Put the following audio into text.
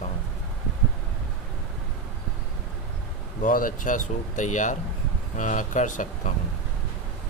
हूँ, बहुत अच्छा सूप तैयार कर सकता हूँ।